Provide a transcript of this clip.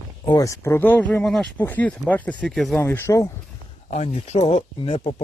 Ось, продовжуємо наш похід. Бачите, скільки я з вами йшов, а нічого не попадало.